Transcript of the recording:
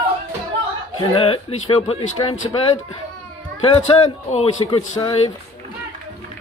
Can Lichfield put this game to bed? Curtin! Oh, it's a good save.